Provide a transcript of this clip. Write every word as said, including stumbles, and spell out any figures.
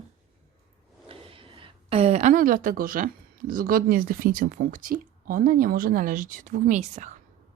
E, ano dlatego, że zgodnie z definicją funkcji ona nie może należeć w dwóch miejscach.